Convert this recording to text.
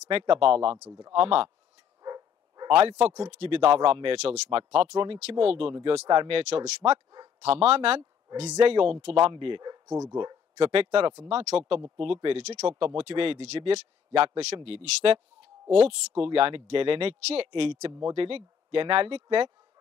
Etmekle bağlantılıdır. Ama alfa kurt gibi davranmaya çalışmak, patronun kim olduğunu göstermeye çalışmak tamamen bize yontulan bir kurgu. Köpek tarafından çok da mutluluk verici, çok da motive edici bir yaklaşım değil. İşte old school yani gelenekçi eğitim modeli genellikle